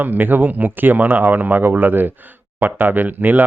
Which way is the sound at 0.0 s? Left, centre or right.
Right.